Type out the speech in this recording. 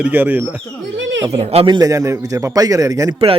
എനിക്കറിയില്ല. അപ്പനോ? ആ മില്ല, ഞാൻ വിചാരിച്ചു പപ്പായിക്ക് അറിയാം. ഞാൻ ഇപ്പോഴാണ്.